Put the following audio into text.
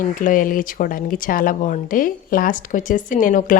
ఇంట్లో వెలిగించుకోవడానికి చాలా బాగుంటాయి. లాస్ట్కి వచ్చేసి నేను ఒక